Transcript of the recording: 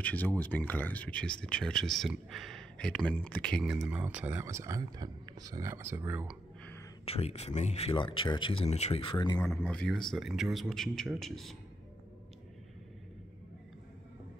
Which has always been closed, which is the Church of St Edmund the King and the Martyr. That was open, so that was a real treat for me, if you like churches, and a treat for any one of my viewers that enjoys watching churches.